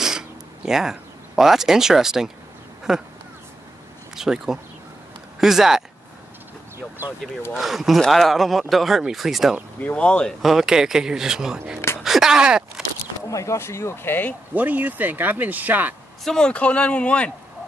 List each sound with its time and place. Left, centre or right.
0.0 s a sound: centre
2.9 s speech: centre
4.1 s speech: centre
7.5 s speech: centre
9.8 s speech: centre
10.4 s speech: centre
12.0 s a sound: centre
13.3 s speech: left
14.5 s speech: right
16.3 s speech: centre